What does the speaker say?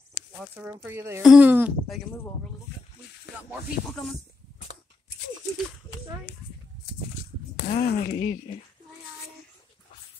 Lots of room for you there. I can move over a little bit. We've got more people coming. Sorry. That'll make it easier.